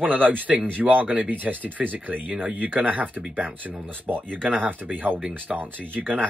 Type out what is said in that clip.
One of those things, you are going to be tested physically. You know, you're going to have to be bouncing on the spot. You're going to have to be holding stances. You're going to